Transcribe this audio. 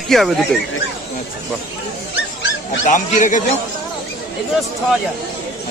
কি হবে দুটোই? আচ্ছা, বাহ। আর দাম কি রেখেছো? এগুলো 6000।